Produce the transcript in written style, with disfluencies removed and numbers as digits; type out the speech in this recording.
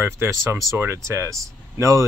If there's some sort of test. No,